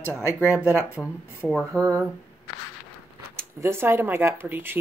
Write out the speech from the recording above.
I grabbed that up for her. This item I got pretty cheap.